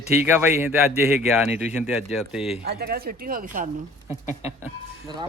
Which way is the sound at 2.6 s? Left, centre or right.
Right.